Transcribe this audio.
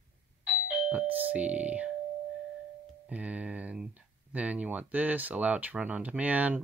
Let's see. And then you want this, allow it to run on demand,